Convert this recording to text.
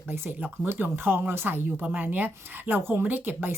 ใบเสร็จหรอกเมื่ออย่างทองเราใส่อยู่ประมาณนี้เราคงไม่ได้เก็บใบ